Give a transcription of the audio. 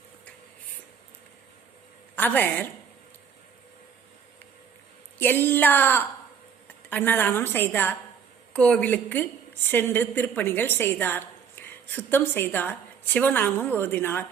அவர் எல்லா அன்னதானம் செய்தார், கோவிலுக்கு சென்று திருப்பணிகள் செய்தார், சுத்தம் செய்தார், சிவநாமம் ஓதினார்.